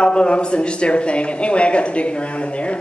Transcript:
Albums and just everything. And anyway, I got to digging around in there.